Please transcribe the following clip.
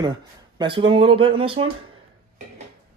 Gonna mess with them a little bit on this one.